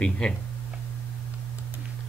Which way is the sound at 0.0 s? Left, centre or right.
Centre.